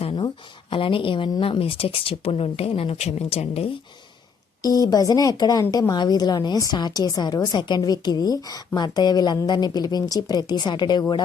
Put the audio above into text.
అలానే ఏమన్నా మిస్టేక్స్ చెప్పుండుంటే నన్ను క్షమించండి. ఈ భజన ఎక్కడ అంటే మా వీధిలోనే స్టార్ట్ చేశారు. సెకండ్ వీక్ ఇది. మా అత్తయ్య వీళ్ళందరినీ పిలిపించి ప్రతి సాటర్డే కూడా.